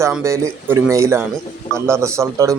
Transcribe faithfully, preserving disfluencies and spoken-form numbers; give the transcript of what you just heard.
ചാമ്പയിൽ ഒരു മെയിലാണ്, നല്ല റിസൾട്ടഡ്.